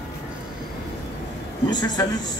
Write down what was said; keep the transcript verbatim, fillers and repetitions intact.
Monsieur Salus.